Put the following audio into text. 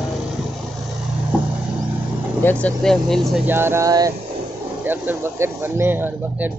देख सकते हैं मिल से जा रहा है ट्रैक्टर बकेट भरने और बकेट।